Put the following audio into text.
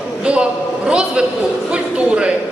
До розвитку культури.